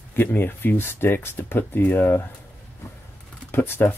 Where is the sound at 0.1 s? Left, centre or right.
Left.